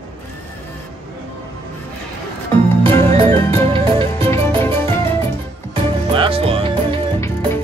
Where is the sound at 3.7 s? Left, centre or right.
Right.